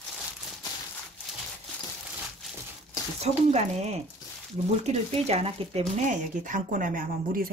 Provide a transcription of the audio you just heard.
소금간에 물기를 빼지 않았기 때문에 여기 담고 나면 아마 물이